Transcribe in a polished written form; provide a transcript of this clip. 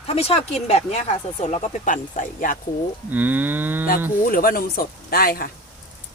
ถ้าไม่ชอบกินแบบเนี้ยค่ะ สดๆเราก็ไปปั่นใส่ยาคู อืม ยาคูหรือว่านมสดได้ค่ะ